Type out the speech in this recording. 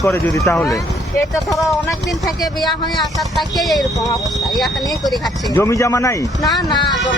করে যদি তাহলে? এটা ধরো অনেকদিন থেকে বিয়া হয়ে আসার থেকে এইরকম অবস্থা, ইয়াকে নিয়ে করে খাচ্ছি। জমি জমা নাই? না না।